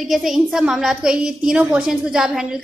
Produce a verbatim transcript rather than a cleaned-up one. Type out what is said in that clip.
तरीके से इन सब मामलात को, ये तीनों पोर्शन को जब आप हैंडल।